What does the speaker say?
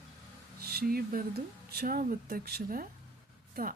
She ಬರೆದು ಚ ಒತ್ತಕ್ಷರ ತ.